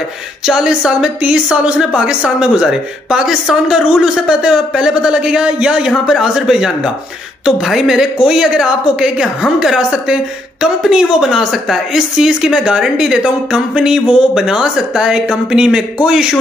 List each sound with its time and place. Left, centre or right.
0.5 s a woman's voice: centre
5.9 s a woman's voice: centre